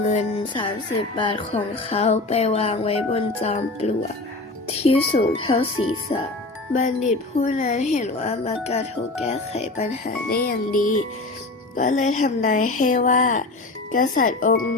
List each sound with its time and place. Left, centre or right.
0.0 s speech: left
6.7 s speech: left